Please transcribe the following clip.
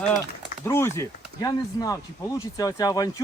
Друзі, я не знав, чи вийде оця авантюра.